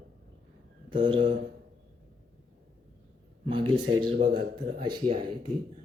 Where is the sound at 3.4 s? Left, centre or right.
Right.